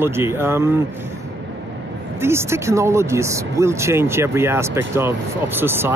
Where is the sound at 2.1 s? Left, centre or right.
Centre.